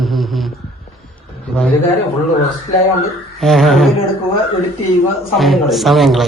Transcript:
പിന്നെ ഒരു കാര്യം, ഫുള്ള് റെസ്റ്റിലായതുകൊണ്ട് എടുക്കുക, എഡിറ്റ് ചെയ്യുക, സമയം കളയുക. സമയം.